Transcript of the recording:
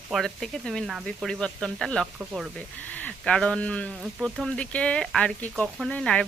পরের থেকে তুমি নাভি পরিবর্তনটা লক্ষ্য করবে। কারণ প্রথম দিকে আর কি কখনোই।